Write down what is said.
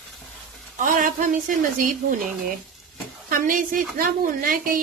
और अब हम इसे मज़ीद भूनेंगे। हमने इसे इतना भूनना है कि।